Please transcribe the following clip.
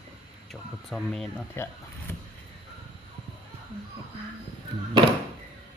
Tso kua txob me no thiab.